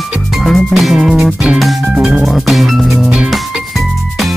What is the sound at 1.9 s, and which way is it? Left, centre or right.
Music, right.